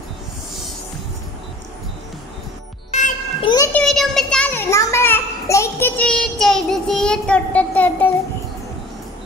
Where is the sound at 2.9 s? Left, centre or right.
Left.